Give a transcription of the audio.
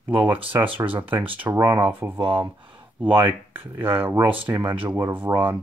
little accessories and things to run off of them, like a real steam engine would have run.